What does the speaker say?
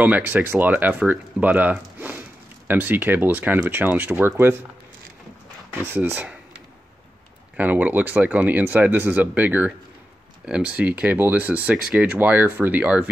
Romex takes a lot of effort, but MC cable is kind of a challenge to work with. This is kind of what it looks like on the inside. This is a bigger MC cable. This is 6 gauge wire for the RV.